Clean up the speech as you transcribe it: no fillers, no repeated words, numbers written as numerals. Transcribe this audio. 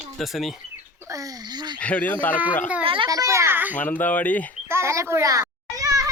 രസനി എവിടെയാണ്? തലപ്പുഴ, മാനന്തവാടി. തലപ്പുഴ.